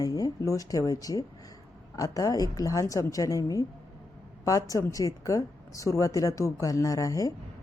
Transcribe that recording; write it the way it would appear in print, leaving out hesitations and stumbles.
नाही आहे, लोच ठेवायची. आता एक लहान चमच्याने मी 5 चमचे इतकं सुरुवातीला तूप घालणार आहे.